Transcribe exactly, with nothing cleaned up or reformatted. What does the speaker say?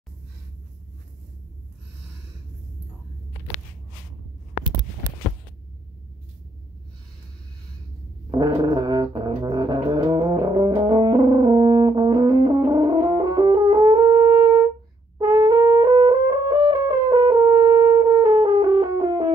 (no speech)